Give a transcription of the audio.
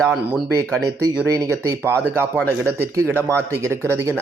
Iran முன்பே கணித்து யுரேனியத்தை பாதுகாப்பான இடத்திற்கு இடமாற்றி இருக்கிறது என